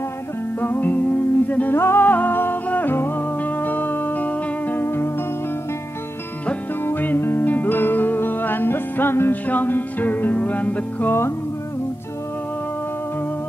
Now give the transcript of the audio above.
Of bones in an overall. But the wind blew and the sun shone too, and the corn grew tall.